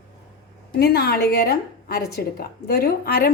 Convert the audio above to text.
ഇനി നാളികേരം അരച്ചെടുക്കാം. ഇതൊരു അര